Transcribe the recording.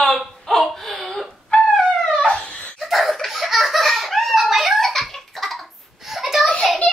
Oh. A whale? A dolphin.